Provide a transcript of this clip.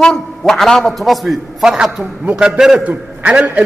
Wa calaamatu nasbi fatxatu muqadaratun cala.